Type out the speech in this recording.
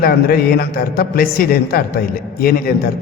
ಅಂದರೆ ಏನಂತ ಅರ್ಥ? ಪ್ಲಸ್ ಇದೆ ಅಂತ ಅರ್ಥ. ಇಲ್ಲಿ ಏನಿದೆ ಅಂತ ಅರ್ಥ?